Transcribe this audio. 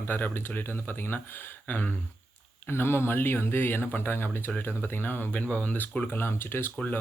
பண்ணுறாரு அப்படின்னு சொல்லிட்டு வந்து பார்த்தீங்கன்னா, நம்ம மல்லி வந்து என்ன பண்ணுறாங்க அப்படின்னு சொல்லிட்டு வந்து பார்த்தீங்கன்னா, வெண்பா வந்து ஸ்கூலுக்கெல்லாம் அனுப்பிச்சிட்டு ஸ்கூலில்.